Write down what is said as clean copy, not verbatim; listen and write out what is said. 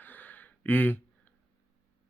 I.